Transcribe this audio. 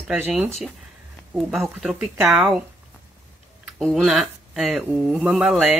Pra gente, o Barroco Tropical, o Urban Ballet.